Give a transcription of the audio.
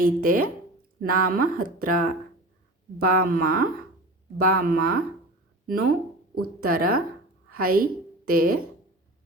ಐತೆ ನಾಮ ಹತ್ರ. ಬಾಮ್ಮ ಬಾಮ್ಮ ನು ಉತ್ತರ ಹೈ ತೆ.